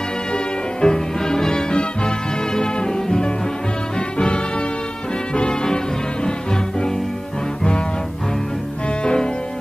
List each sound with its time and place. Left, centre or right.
0.7 s music: centre
5.3 s brass instrument: left
9.0 s music: left